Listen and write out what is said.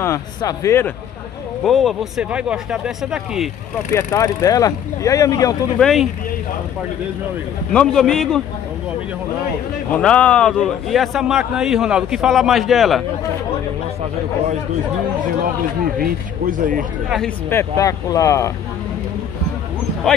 Saveiro boa, você vai gostar dessa daqui. Proprietário dela. E aí, amigão, tudo bem? Paz de Deus, meu amigo. Nome do amigo? O nome do amigo é Ronaldo. Ronaldo. E essa máquina aí, Ronaldo, o que falar mais dela? Uma Saveiro Cross 2019, 2020, coisa extra. Espetacular. Olha.